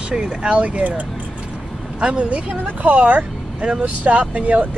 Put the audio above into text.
Show you the alligator. I'm going to leave him in the car, and I'm going to stop and yell at the